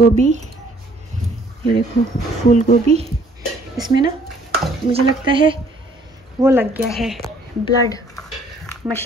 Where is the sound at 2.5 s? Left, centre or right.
Left.